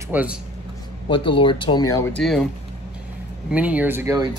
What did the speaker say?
Was what the Lord told me I would do. Many years ago, He